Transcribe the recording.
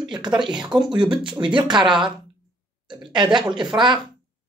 يقدر يحكم ويبت ويدير قرار بالأداء والافراغ.